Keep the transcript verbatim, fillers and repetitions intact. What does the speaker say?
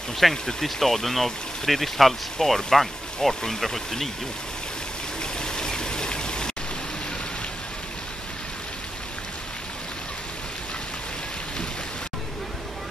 Som skänktes till staden av Fredrikshalls Sparbank artonhundrasjuttionio.